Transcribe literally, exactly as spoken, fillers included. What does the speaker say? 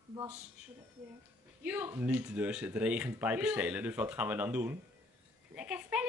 Was zo weer. Niet dus, het regent pijpenstelen. Dus wat gaan we dan doen? Lekker spelletje.